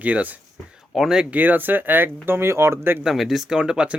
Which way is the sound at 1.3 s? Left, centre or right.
Right.